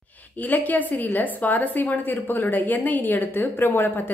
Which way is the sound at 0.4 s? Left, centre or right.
Left.